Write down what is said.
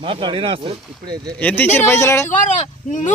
ఎంత ఇచ్చారు పైసలు ఆడ? ఇగో.